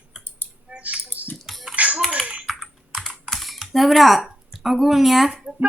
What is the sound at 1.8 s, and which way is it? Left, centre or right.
Music, right.